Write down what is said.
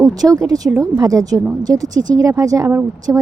উচ্ছেও কেটেছিল ভাজার জন্য, যেহেতু চিচিংড়া ভাজা আবার উচ্ছে।